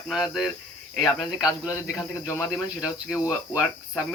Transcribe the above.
আপনাদের কাজগুলো যেখান থেকে জমা দেবেন সেটা হচ্ছে কি ওয়ার্ক সাবমিট।